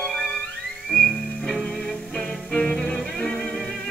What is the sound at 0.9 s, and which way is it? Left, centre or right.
Music, centre.